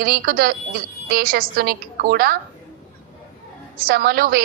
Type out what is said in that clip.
Greek దేశస్థునికి కూడా శ్రమలు.